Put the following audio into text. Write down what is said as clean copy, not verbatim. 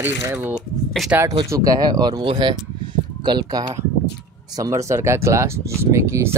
है वो स्टार्ट हो चुका है और वो है कल का समर सर का क्लास, जिसमें कि।